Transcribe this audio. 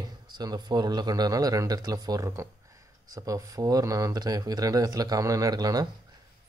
So இந்த 4 உள்ளே கொண்டதுனால ரெண்டு இடத்துல 4 இருக்கும். ஸோ இப்போ 4 நான் வந்துட்டு இது ரெண்டு இடத்துல காமனாக என்ன எடுக்கலாம்னா